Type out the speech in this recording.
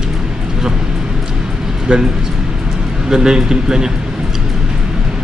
Sarap. Ganda yung timpla niya.